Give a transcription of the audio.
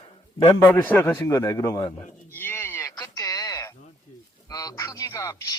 맨발을 시작하신 거네, 그러면. 예, 예. 그때, 크기가